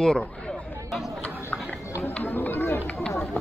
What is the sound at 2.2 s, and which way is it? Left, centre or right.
Chatter, left.